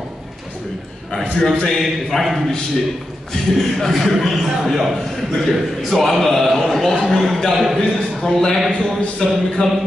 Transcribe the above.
All right, see what I'm saying? If I can do this shit, it's gonna be easy for y'all. Look here. So I own a multi-million-dollar business, Grow Laboratories, supplement company.